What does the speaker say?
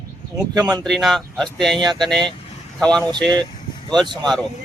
મુખ્યમંત્રીના હસ્તે અહીંયા કને થવાનો છે ધ્વજ સમારોહ.